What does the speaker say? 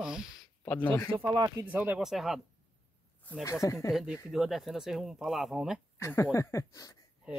Pode não. Se eu falar aqui e dizer um negócio errado. Um negócio que entender que Deus defenda seja um palavrão, né? Não pode.